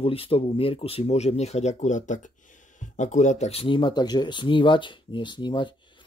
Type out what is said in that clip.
Listovú mierku si môžem nechať akurát tak snímať, takže snívať, nie snímať.